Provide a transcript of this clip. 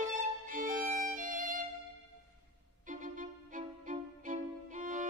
(no speech)